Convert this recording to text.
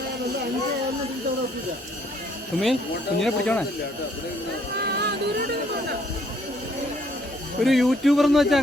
സുമി, കുഞ്ഞിനെ പിടിച്ചോണേ. ഒരു യൂട്യൂബർ എന്ന് വെച്ചാൽ.